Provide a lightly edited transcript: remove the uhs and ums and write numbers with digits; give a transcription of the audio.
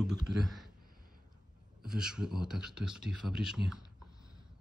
Które wyszły, o, także to jest tutaj fabrycznie.